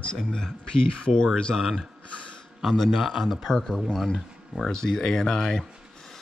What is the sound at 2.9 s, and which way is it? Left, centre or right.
Speech, centre.